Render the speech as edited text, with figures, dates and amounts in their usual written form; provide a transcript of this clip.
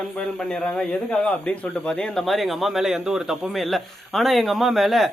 Complaint பண்ணிடுறாங்க. எதுக்காக அப்படின்னு சொல்லிட்டு பார்த்தீங்கன்னா, இந்த மாதிரி எங்க அம்மா மேல எந்த ஒரு தப்புமே இல்லை, ஆனா எங்க அம்மா மேல